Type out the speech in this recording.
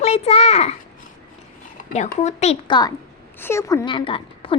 เลยจ้า เดี๋ยวครูติดก่อน ชื่อผลงานก่อนผล